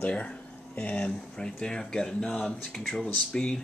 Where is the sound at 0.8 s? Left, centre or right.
Left.